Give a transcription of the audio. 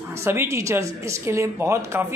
सभी टीचर्स इसके लिए बहुत काफ़ी।